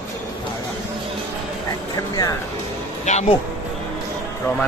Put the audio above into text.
Andiamo! Roma.